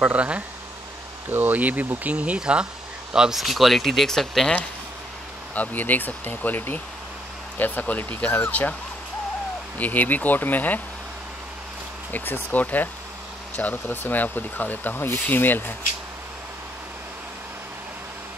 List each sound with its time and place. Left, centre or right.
0.0 s speech: centre
5.5 s speech: centre
9.8 s speech: left
12.1 s speech: left